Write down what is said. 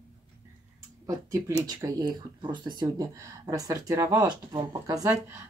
Под тепличкой я их вот просто сегодня рассортировала, чтобы вам показать.